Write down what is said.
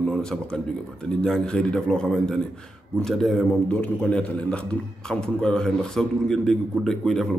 Noonu sa bakkan jóge fa. Te nit ñaa ngi xëy di def loo xamante ni buñ ca deewee moom dootuñu ko nettale, ndax du xam fu ñu koy waxee, ndax sa dur ngeen dégg ku kuy def.